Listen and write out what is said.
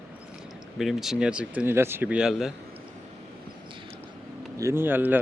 Benim için gerçekten ilaç gibi geldi. Yeni yerler.